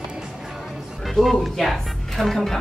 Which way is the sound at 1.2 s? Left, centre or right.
Centre.